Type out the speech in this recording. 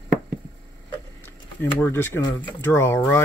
And we're just going to draw right